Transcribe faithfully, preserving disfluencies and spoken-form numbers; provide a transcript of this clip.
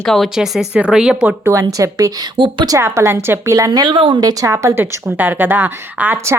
ఇంకా వచ్చేసేసి రొయ్య పొట్టు అని చెప్పి, ఉప్పు చేపలు అని చెప్పి ఇలా నిల్వ ఉండే చేపలు తెచ్చుకుంటారు కదా, ఆ.